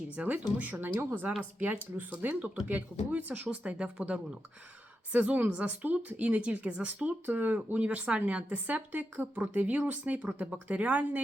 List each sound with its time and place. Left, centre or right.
0.2 s speech: right
5.1 s speech: right